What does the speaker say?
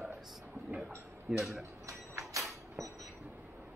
You know, you never know.